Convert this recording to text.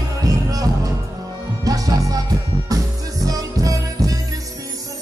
Watch us again. See, sometimes you think it's peace.